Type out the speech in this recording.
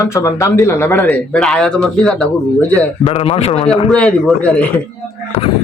সমান দাম দিলা না বেড়া রে, বেড়া আয়া তোমার বিচারটা করবো ওই যে বেটার মান সম্মান উড়াই দিব রে।